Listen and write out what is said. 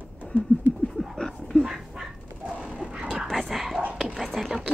¿Qué pasa? ¿Qué pasa, Loki?